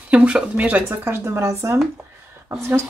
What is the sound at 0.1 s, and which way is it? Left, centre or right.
Speech, right.